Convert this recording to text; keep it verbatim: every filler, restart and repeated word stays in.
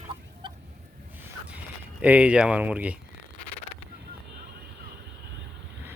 এই যে আমার মুরগি।